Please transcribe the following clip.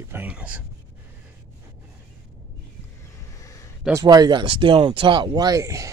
Paints. That's why you got to stay on top white.